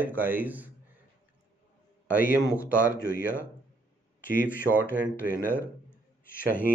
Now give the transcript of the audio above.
Guys, I am Mukhtar Joiya, Chief Shorthand Trainer, Shaheen.